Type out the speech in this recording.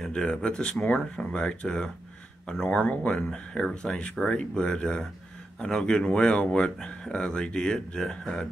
And but this morning I'm back to a normal and everything's great. But I know good and well what they did.